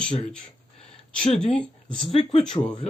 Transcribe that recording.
Żyć. Czyli zwykły człowiek.